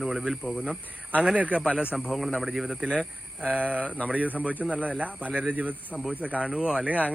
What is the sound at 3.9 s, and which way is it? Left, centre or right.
Speech, left.